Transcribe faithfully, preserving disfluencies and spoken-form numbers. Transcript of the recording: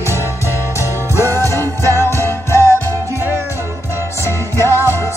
Running down the avenue, see how the